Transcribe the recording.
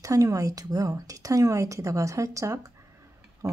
티타늄 화이트고요. 티타늄 화이트에다가 살짝